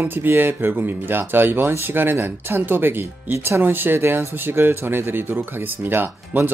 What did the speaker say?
TV의 별곰입니다. 자, 이번 시간에는 찬또배기 이찬원 씨에 대한 소식을 전해드리도록 하겠습니다. 먼저